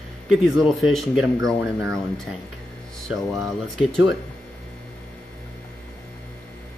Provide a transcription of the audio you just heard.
Get these little fish and get them growing in their own tank. So let's get to it.